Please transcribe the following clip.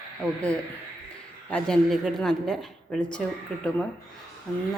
അവൾക്ക് ആ ജനലിൽ കൂടെ നല്ല വെളിച്ചം കിട്ടുമ്പോൾ നന്നായി.